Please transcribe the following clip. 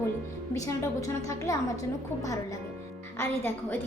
বলি, বিছানাটা গোছানো থাকলে আমার জন্য খুব ভালো লাগে। আর এই দেখো, এদিকে।